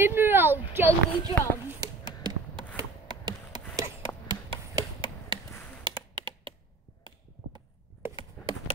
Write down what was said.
Old jungle drums.